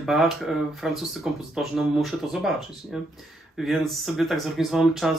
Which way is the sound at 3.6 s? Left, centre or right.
Centre.